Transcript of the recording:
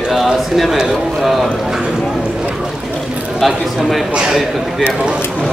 Cinema हेरौँ, बाँकी समय पछाडि प्रतिक्रिया पाउँ।